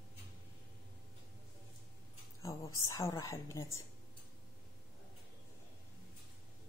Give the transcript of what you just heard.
ها هو بالصحة والراحة البنات.